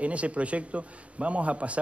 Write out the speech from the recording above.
En ese proyecto vamos a pasar.